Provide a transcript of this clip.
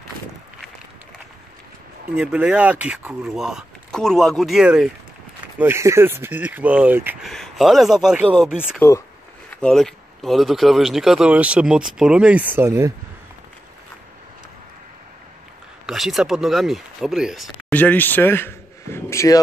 I nie byle jakich, kurwa. Kurwa, Goodyeary. No jest Big Mac. Ale zaparkował blisko. Ale do krawężnika to jeszcze moc sporo miejsca, nie? Gaśnica pod nogami. Dobry jest. Widzieliście? Przyjechał.